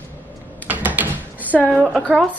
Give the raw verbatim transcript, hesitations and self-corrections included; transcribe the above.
So across